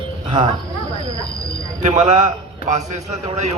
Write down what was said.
हां, ते मला पासेसला तेवढा.